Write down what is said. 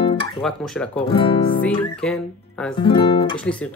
צורה כמו של אקורד C, כן, אז יש לי סרטון.